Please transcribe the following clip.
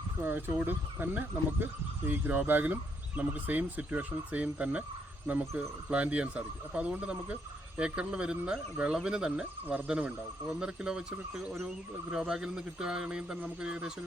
ചുവട് തന്നെ നമുക്ക് ഈ ഗ്രോ ബാഗിലും നമുക്ക് same situation same തന്നെ നമുക്ക് പ്ലാന്റ് ചെയ്യാൻ സാധിക്കും. അപ്പോൾ അതുകൊണ്ട് നമുക്ക് ഏക്കറിൽ വരുന്ന വിളവിന് തന്നെ വർധനവുണ്ടാവും. 1.5 കിലോ വെച്ചിട്ട് ഒരു ഗ്രോ ബാഗിൽ നിന്ന് കിട്ടുകയാണെങ്കിൽ തന്നെ നമുക്ക് ഏകദേശം.